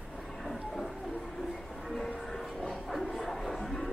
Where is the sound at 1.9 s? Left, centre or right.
Centre.